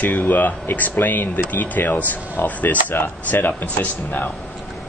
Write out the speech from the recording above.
To explain the details of this setup and system now.